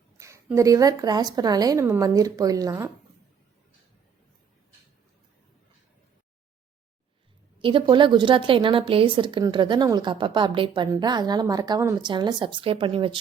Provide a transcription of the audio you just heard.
இந்த river cross பண்ணாலே நம்ம மந்திர் போயிடலாம். இது போல் குஜராத்தில் என்னென்ன பிளேஸ் இருக்குன்றதை நான் உங்களுக்கு அப்பப்போ அப்டேட் பண்ணுறேன். அதனால் மறக்காமல் நம்ம சேனலை சப்ஸ்கிரைப் பண்ணி வச்சு.